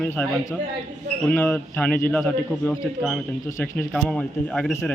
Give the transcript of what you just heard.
साहेबांचं पूर्ण ठाणे जिल्ह्यासाठी खूप व्यवस्थित काम आहे त्यांचं. शैक्षणिक कामामध्ये ते अग्रेसर आहे.